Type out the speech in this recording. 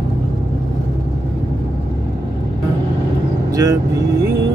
जबी।